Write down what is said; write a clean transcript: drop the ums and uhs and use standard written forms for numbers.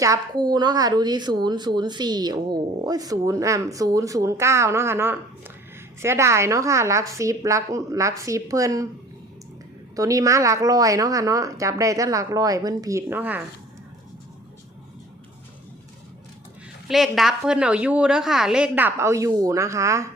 จับคู่เนาะค่ะ ดูที่004โอ้โห0 009เนาะค่ะเนาะ เสียดายเนาะค่ะหลักสิบหลักสิบเพิ่น ตัวนี้มาหลักร้อยเนาะค่ะเนาะจับได้แต่หลักร้อยเพิ่นผิดเนาะค่ะ เลขดับเพิ่นเอาอยู่เด้อค่ะ เลขดับเอาอยู่นะคะ